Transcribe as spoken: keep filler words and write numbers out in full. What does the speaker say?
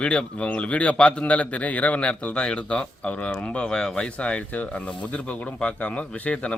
Video உங்களுக்கு video பார்த்துருந்தாலே தெரியும், இரவு நேரத்தில் தான் எடுத்தோம். அவர் ரொம்ப வ வயசாகிடுச்சு. அந்த முதிர்ப்பை கூட பார்க்காம விஷயத்தை நம்ம.